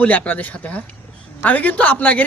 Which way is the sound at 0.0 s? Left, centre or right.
Centre.